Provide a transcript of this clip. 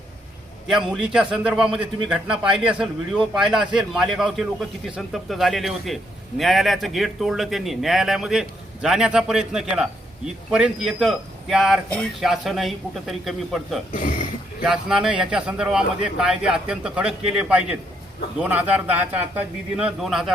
त्या मुलीच्या संदर्भामध्ये तुम्ही घटना पाहिली असेल, व्हिडिओ पाहिला असेल, मालेगावचे लोक किती संतप्त झालेले होते. न्यायालयाचं गेट तोडलं त्यांनी, न्यायालयामध्ये जाण्याचा प्रयत्न केला. इथपर्यंत येतं त्या अर्थी शासनही कुठंतरी कमी पडतं. शासनानं ह्याच्या संदर्भामध्ये कायदे अत्यंत कडक केले पाहिजेत. 2010चा आत्ताच दिदीनं 2000.